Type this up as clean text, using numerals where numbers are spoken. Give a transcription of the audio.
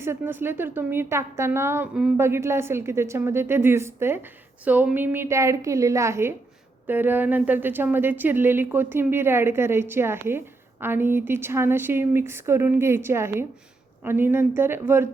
दिसत नसले तर तुम्ही टाकताना बघितलं असेल की त्याच्यामध्ये ते दिसते. सो मी मीठ ॲड केलेलं आहे. तर नंतर त्याच्यामध्ये चिरलेली कोथिंबीर ॲड करायची आहे आणि ती छान अशी मिक्स करून घ्यायची आहे. आणि नंतर.